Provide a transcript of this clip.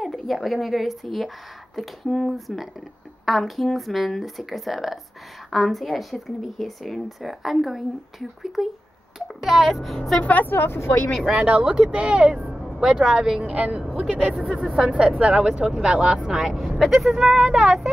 Yeah, we're gonna go see the Kingsman, The Secret Service. So yeah, she's gonna be here soon, so I'm going to quickly get guys. So first of all, before you meet Miranda, look at this. We're driving and look at this. This is the sunsets that I was talking about last night. But this is Miranda. Say